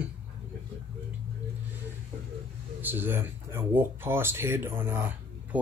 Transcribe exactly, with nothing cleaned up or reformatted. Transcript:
This is a, a walk past head on our